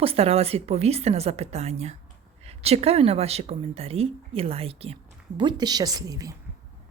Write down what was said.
Постаралась відповісти на запитання. Чекаю на ваші коментарі і лайки. Будьте щасливі!